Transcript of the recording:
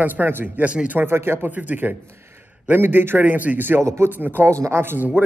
Transparency. Yes, you need 25K, I put 50K. Let me day trade AMC. You can see all the puts and the calls and the options and what.